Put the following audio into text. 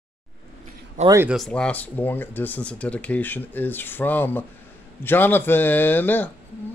All right, this last long distance dedication is from Jonathan.